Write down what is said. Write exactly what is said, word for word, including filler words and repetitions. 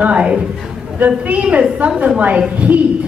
Night. The theme is something like heat.